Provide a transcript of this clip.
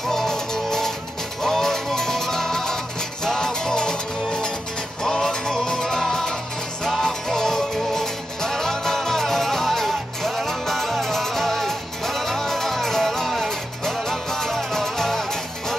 Formula, sa formula, sa.